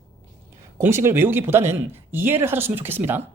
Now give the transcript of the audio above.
공식을 외우기보다는 이해를 하셨으면 좋겠습니다.